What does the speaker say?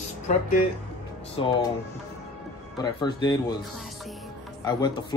Prepped it. So what I first did was I wet the floor.